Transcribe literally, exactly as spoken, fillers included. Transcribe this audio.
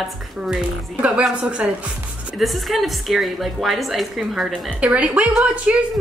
That's crazy. Okay, wait, I'm so excited. This is kind of scary. Like, why does ice cream harden it? Okay, ready? Wait, what? Cheers.